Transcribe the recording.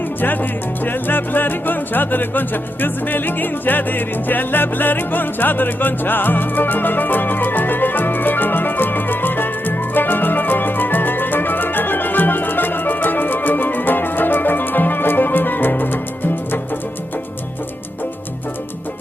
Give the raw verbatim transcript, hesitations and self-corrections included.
İncədir, incə, ləbləri qonçadır qonça. Qız beli incədir, incə, ləbləri qonçadır qonça.